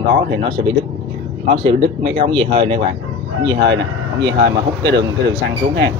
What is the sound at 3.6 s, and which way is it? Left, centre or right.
Speech, right.